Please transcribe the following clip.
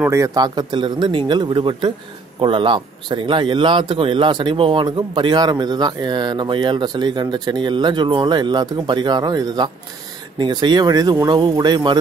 தாக்கத்திலிருந்து நீங்கள் விடுபட்டு கொள்ளலாம். சரிங்களா? எல்லாத்துக்கும், எல்லா சனி பகவானுக்கும் பரிகாரம் இதுதான். நம்ம ஏழரை சனி, கண்ட சனி எல்லாம் சொல்லுவோம்ல, எல்லாத்துக்கும் பரிகாரம் இதுதான். நீங்கள் செய்ய வேண்டியது உணவு, உடை, மருத்துவ.